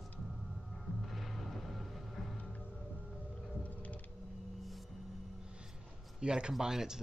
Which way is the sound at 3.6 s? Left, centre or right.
Left.